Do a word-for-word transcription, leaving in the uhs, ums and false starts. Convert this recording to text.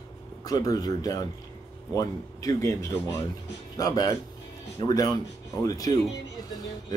Clippers are down one, two games to one. It's not bad. They were down oh to two.